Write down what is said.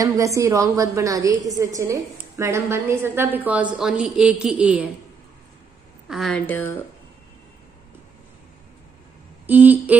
वैसे ही रॉन्ग बात बना दी है किसी बच्चे ने, मैडम बन नहीं सकता because only ए की ए है। And E.